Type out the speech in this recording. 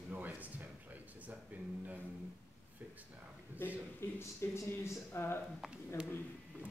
Noise template. Has that been fixed now? Because it is, you know, we've